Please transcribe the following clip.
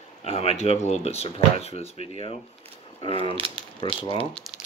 I do have a little bit surprise for this video. First of all,